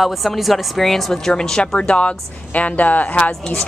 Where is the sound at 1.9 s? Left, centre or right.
Left.